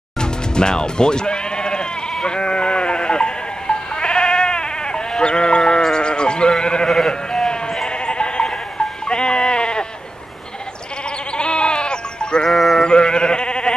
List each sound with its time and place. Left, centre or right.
0.2 s music: left
2.2 s sheep: left
11.3 s sheep: left
12.4 s sheep: centre
12.8 s sheep: left